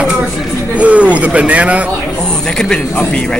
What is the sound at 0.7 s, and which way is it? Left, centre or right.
Speech, centre.